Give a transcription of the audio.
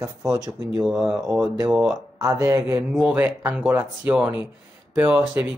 Caffocio, quindi devo avere nuove angolazioni. Però se vi